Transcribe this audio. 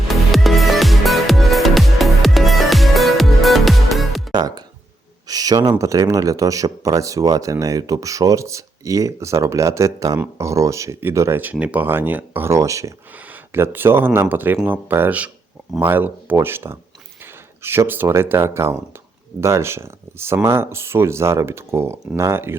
Так, що нам потрібно для того, щоб працювати на YouTube Shorts і заробляти там гроші? І, до речі, непогані гроші. Для цього нам потрібно перш mail почта, щоб створити аккаунт. Далі, сама суть заробітку на